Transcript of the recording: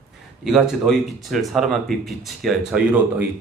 이같이 너희 빛을 사람 앞에 비치게 하여 저희로 너희